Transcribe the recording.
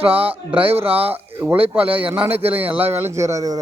டிரைவரா உழைப்பாளியா என்னன்னே தெரியல, எல்லா வேலையும் செய்கிறாரு இவர்.